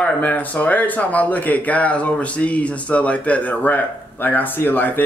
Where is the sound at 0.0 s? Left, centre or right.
Centre.